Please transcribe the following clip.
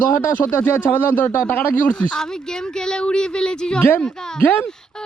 10,000 টাকা সত্যি আছে, ছাড়া দিলাম, তোর টাকাটা কি করছিস? আমি গেম খেলে উড়িয়ে ফেলেছি সব গেম? টাকা। গেম?